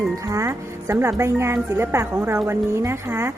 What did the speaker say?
.1 คะสำหรับใบงานศิลปะของเราวันนี้นะคะ